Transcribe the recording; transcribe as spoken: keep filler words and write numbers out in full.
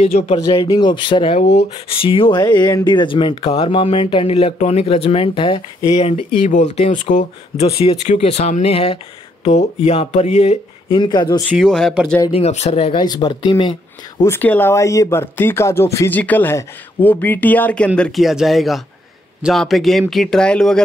ये जो presiding officer है वो सी ओ है A N D regiment का, armament and electronic regiment है, ए एंड ई बोलते हैं उसको, जो C H Q के सामने है। तो यहाँ पर ये इनका जो सी ओ है, प्रिजाइडिंग अफसर रहेगा इस भर्ती में। उसके अलावा ये भर्ती का जो फिजिकल है वो B T R के अंदर किया जाएगा, जहाँ पे गेम की ट्रायल वगैरह।